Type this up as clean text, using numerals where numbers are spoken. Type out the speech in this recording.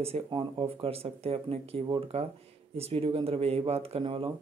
से on off कर सकते हैं अपने कीबोर्ड का। इस वीडियो के अंदर मैं यही बात करने वाला हूँ।